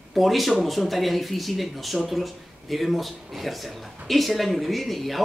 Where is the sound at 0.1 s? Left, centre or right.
Centre.